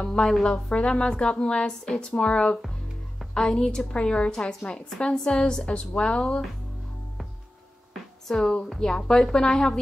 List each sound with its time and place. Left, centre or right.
0.0 s a woman's voice: centre
5.7 s a woman's voice: left
8.3 s a woman's voice: centre